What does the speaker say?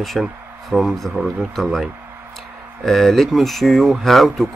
From the horizontal line. Let me show you how to.